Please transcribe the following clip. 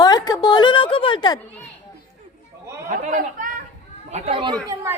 ओळख बोलू नको बोलतात. म्हातारा माणूस.